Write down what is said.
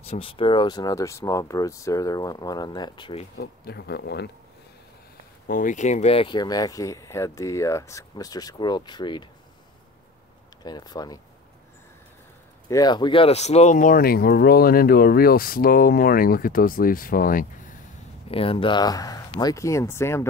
Some sparrows and other small birds there. There went one on that tree. Oh, there went one. When we came back here, Mackie had the Mr. Squirrel treed. Kind of funny. Yeah, we got a slow morning. We're rolling into a real slow morning. Look at those leaves falling. And Mikey and Sam